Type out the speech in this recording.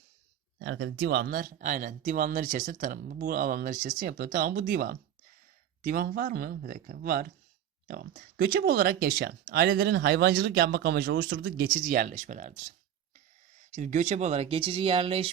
Arkada divanlar, aynen divanlar içerisinde tanım. Bu alanlar içerisinde yapılıyor. Tamam, bu divan. Divan var mı? Bir dakika. Var. Tamam. Göçebe olarak yaşayan ailelerin hayvancılık yapmak amacıyla oluşturduğu geçici yerleşmelerdir. Şimdi göçebe olarak geçici yerleşme.